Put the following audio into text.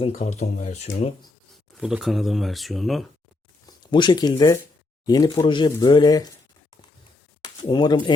Karton versiyonu. Bu da kanadın versiyonu. Bu şekilde yeni proje böyle. Umarım.